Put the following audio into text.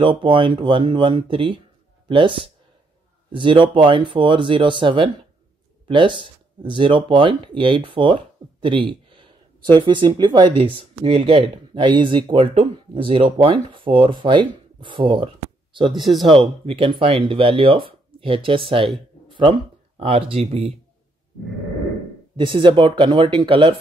0.113 plus 0.407 plus 0.843. So if we simplify this, we will get I is equal to 0.454. So this is how we can find the value of HSI from RGB. This is about converting color.